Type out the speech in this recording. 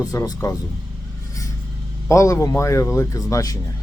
Це розказую? Паливо має велике значення.